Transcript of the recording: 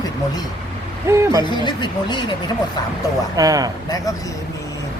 Moly เอ๊ะมัน คือ Liqui Moly เนี่ยมีทั้งหมด 3 ตัว อ่า นะก็คือมี